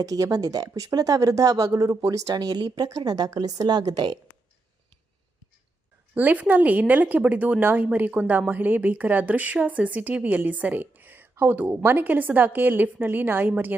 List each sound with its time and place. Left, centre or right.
0.0 s a woman's voice: right
6.1 s speech: right